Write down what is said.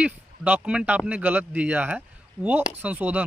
Document आपने गलत दिया है वो संशोधन।